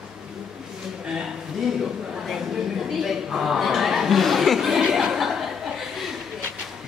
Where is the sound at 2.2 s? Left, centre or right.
Centre.